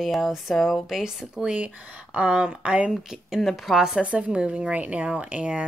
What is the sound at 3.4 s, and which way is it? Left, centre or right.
Speech, centre.